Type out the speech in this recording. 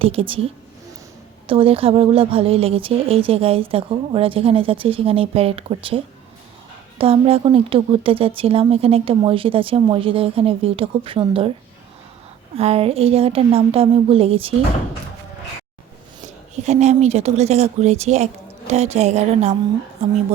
থেকেছি। তো ওদের খাবারগুলো ভালোই লেগেছে। এই যে গাইজ দেখো, ওরা যেখানে যাচ্ছে সেখানেই প্যারেড করছে। তো আমরা এখন একটু ঘুরতে যাচ্ছিলাম। এখানে একটা মসজিদ আছে, মসজিদের এখানে ভিউটা খুব সুন্দর। আর এই জায়গাটার নামটা আমি ভুলে গেছি। এখানে আমি যতগুলো জায়গা ঘুরেছি একটা জায়গারও নাম আমি।